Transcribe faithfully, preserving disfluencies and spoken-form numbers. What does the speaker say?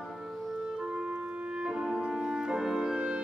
(no speech)